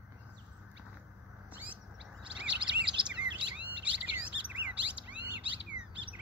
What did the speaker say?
(no speech)